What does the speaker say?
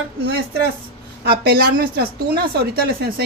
A pelar nuestras tunas. Ahorita les enseño.